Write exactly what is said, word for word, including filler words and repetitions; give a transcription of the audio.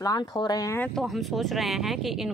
Plant हो रहे हैं, तो हम सोच रहे हैं कि इन।